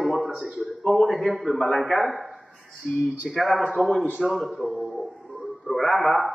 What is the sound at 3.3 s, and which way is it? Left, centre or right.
A man's voice, centre.